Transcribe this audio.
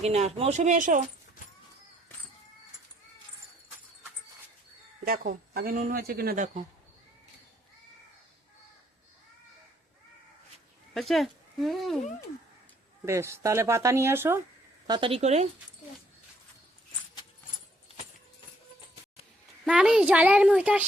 কিনা। মৌসুমি এসো, দেখো আগে নুন হয়েছে কিনা দেখো। হয়েছে? বেশ, তাহলে পাতা নিয়ে আসো তাড়াতাড়ি করে। মামি জলের মোটর।